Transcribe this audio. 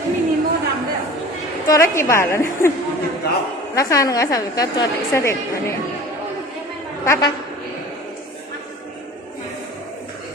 มีนีโม่ดำด้วย ตัวละกี่บาทแล้วเนี่ย ราคา139ตัวเสื้อเด็กอันนี้ ไปไป